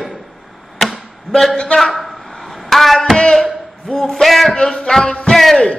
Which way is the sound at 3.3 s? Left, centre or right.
Centre.